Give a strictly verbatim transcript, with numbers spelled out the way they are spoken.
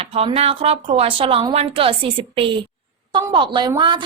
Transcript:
พร้อมหน้าครอบครัวฉลองวันเกิด สี่สิบ ปี ต้องบอกเลยว่า